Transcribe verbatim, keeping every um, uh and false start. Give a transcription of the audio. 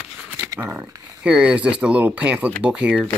All right, here is just a little pamphlet book here.